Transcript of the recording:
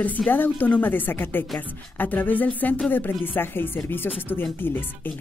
Universidad Autónoma de Zacatecas, a través del Centro de Aprendizaje y Servicios Estudiantiles, el